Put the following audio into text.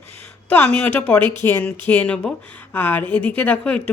তো আমি ওটা পরে খেয়ে খেয়ে নেবো। আর এদিকে দেখো একটু।